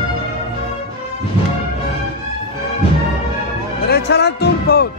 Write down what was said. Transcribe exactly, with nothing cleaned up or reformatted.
Derecha adelante un poco.